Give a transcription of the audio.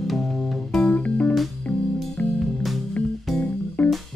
(no speech)